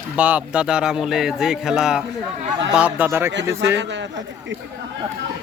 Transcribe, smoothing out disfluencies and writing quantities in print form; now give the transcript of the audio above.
বাপ দাদার আমলে যে খেলা বাপ দাদারা খেলেছে।